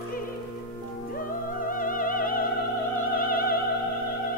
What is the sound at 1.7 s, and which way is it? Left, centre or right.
Music, left.